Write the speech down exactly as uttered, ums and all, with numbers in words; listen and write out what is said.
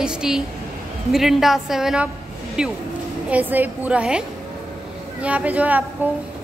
Tea, Mirinda, seven up, Dew, ऐसे ही पूरा है। यहाँ पे जो है आपको।